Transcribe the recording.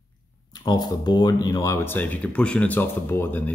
off the board. You know, I would say if you could push units off the board, then